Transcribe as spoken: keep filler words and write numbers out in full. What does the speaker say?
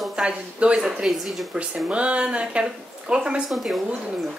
Soltar de dois a três vídeos por semana, quero colocar mais conteúdo no meu